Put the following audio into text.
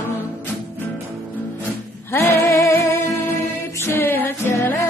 Hej, przyjaciele.